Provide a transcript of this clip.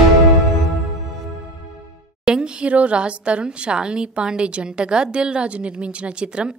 Young hero Raj Tarun, Shalini Pandey జంటగా దిల్ రాజు నిర్మించిన చిత్రం.